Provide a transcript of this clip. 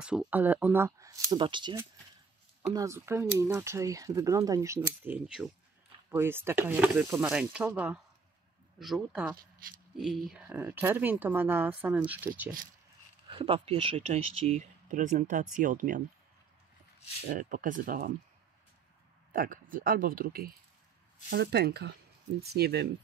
Ale ona, zobaczcie, ona zupełnie inaczej wygląda niż na zdjęciu, bo jest taka jakby pomarańczowa, żółta i czerwień to ma na samym szczycie. Chyba w pierwszej części prezentacji odmian pokazywałam. Tak, albo w drugiej. Ale pęka, więc nie wiem.